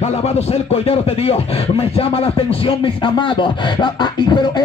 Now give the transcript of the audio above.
Alabado sea el Cordero de Dios. Me llama la atención, mis amados. Pero